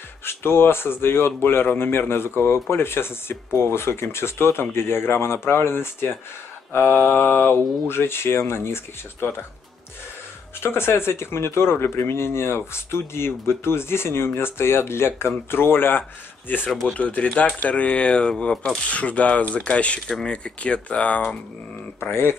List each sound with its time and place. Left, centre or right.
0.2 s speech: left
10.6 s speech: left; by 20.0 s centre
20.1 s speech: centre
20.4 s speech: centre